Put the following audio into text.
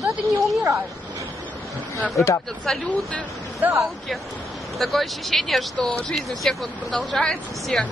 Солдаты не умирают. Да, проводят салюты, елки. Такое ощущение, что жизнь у всех продолжается, все.